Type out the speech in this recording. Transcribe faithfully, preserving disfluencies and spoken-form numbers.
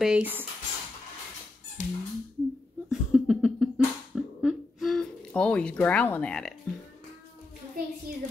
Base. Oh, he's growling at it. He thinks he's a